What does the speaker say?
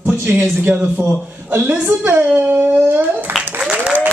Put your hands together for Elizabeth.